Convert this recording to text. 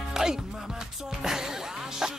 Ay!